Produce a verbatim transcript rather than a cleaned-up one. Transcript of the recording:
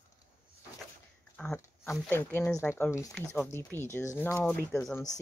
And I'm thinking it's like a repeat of the pages now because I'm